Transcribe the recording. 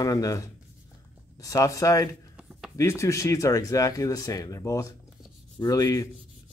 On the soft side, these two sheets are exactly the same. They're both really